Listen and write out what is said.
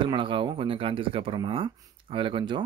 மிளகாவும் கொஞ்சம் காஞ்சதுக்கப்புறமா அதில் கொஞ்சம்.